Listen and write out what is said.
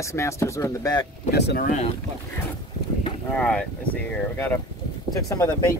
Bassmasters are in the back messing around. All right, let's see here. We got took some of the bait